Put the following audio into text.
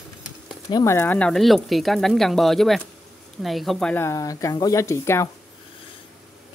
Nếu mà anh nào đánh lục thì các anh đánh cần bờ giúp em. Này không phải là cần có giá trị cao.